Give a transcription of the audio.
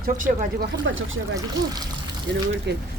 적셔가지고 한번 적셔가지고 이렇게.